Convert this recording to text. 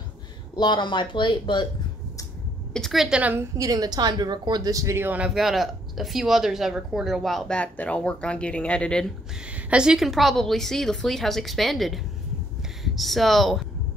A lot on my plate, but it's great that I'm getting the time to record this video, and I've got a few others I've recorded a while back that I'll work on getting edited. As you can probably see, the fleet has expanded. So,